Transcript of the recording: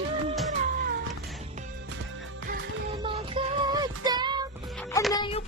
And then you.